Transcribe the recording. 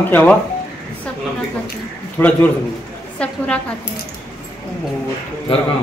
क्या हुआ? सफूरा खातून। थोड़ा जोर से बोलो। सफूरा खातून। घर कहाँ?